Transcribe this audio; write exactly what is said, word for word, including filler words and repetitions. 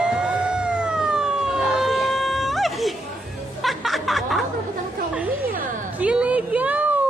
Ó, pra botar na tua unha. Que legal!